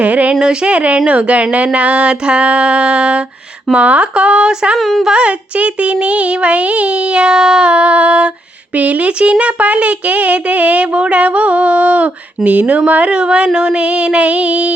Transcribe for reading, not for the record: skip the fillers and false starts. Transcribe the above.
శరణు శరణు గణనాథ, మా కోసం వచ్చితి నీవయ్యా. పిలిచిన పలికే దేవుడవు, నిను మరువను నేనయ్యా.